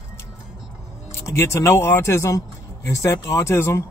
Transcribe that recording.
Get to know autism, accept autism.